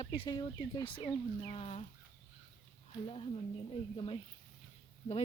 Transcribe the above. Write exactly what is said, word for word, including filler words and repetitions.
Happy sayote guys, oh, na hala man yun ay gamay. Gamay.